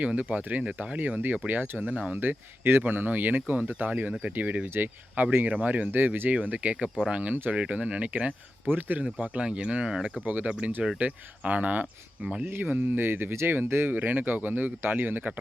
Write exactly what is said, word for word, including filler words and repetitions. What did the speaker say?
வந்து பார்த்துட்டு இந்த தாலியை வந்து எப்படியாச்சும் வந்து நான் வந்து இது பண்ணணும், எனக்கும் வந்து தாலி வந்து கட்டி விடு விஜய் அப்படிங்கிற மாதிரி வந்து விஜய் வந்து கேட்க போகிறாங்கன்னு சொல்லிட்டு வந்து நினைக்கிறேன். பொறுத்திருந்து பார்க்கலாம் என்னென்ன நடக்க போகுது அப்படின்னு சொல்லிட்டு. ஆனால் மல்லி வந்து இது விஜய் வந்து ரேணுகாவுக்கு வந்து தாலி வந்து கட்டுற.